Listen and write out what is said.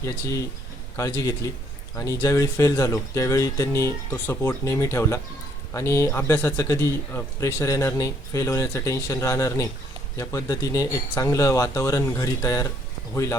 याची काळजी घेतली आणि ज्यावेळी फेल झालो त्यावेळी त्यांनी तो सपोर्ट नेहमी ठेवला आणि अभ्यासाचं कधी प्रेशर येणार नाही, फेल होण्याचं टेन्शन राहणार नाही, या पद्धतीने एक चांगलं वातावरण घरी तयार होईल.